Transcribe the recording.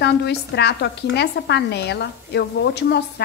O extrato aqui nessa panela, eu vou te mostrar.